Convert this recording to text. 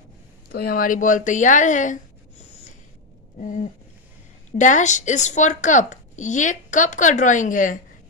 तो ये हमारी बॉल तैयार है। Dash is for cup. ये कप का ड्राइंग है।